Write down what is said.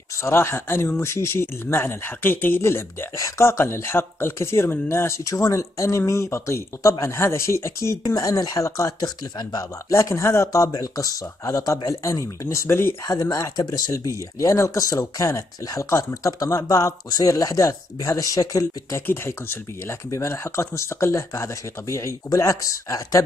بصراحة أنمي موشيشي المعنى الحقيقي للإبداع. إحقاقا للحق، الكثير من الناس يشوفون الأنمي بطيء، وطبعا هذا شيء أكيد بما أن الحلقات تختلف عن بعضها، لكن هذا طابع القصة، هذا طابع الأنمي. بالنسبة لي هذا ما أعتبره سلبية، لأن القصة لو كانت الحلقات مرتبطة مع بعض وسير الأحداث بهذا الشكل بالتأكيد حيكون سلبية، لكن بما أن الحلقات مستقلة فهذا شيء طبيعي، وبالعكس أعتبر.